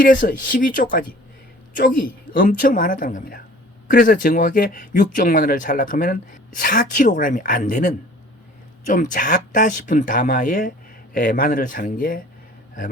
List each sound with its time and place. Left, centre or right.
0.0 s speech: left
8.9 s speech: left